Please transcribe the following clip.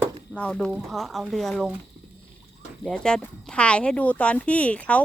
เราดูเขาเอาเรือลง เดี๋ยวจะถ่ายให้ดูตอนที่เขา